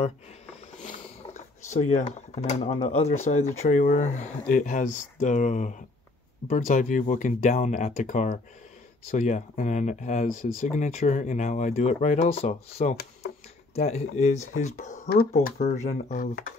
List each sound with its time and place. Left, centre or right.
0.7 s speech: left